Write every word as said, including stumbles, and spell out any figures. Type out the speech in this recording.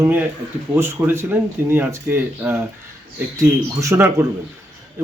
একটি পোস্ট করেছিলেন, তিনি আজকে আহ, একটি ঘোষণা করবেন।